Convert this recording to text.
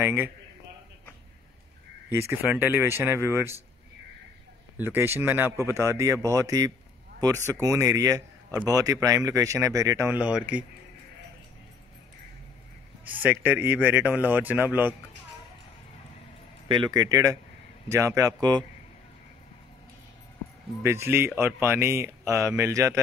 आएंगे। ये इसकी फ्रंट एलिवेशन है व्यूअर्स। लोकेशन मैंने आपको बता दी है, बहुत ही पुरसकून एरिया है और बहुत ही प्राइम लोकेशन है बहरिया टाउन लाहौर की। सेक्टर ई बहरिया टाउन लाहौर जिन्ना ब्लॉक पे लोकेटेड है, जहाँ पे आपको बिजली और पानी मिल जाता है।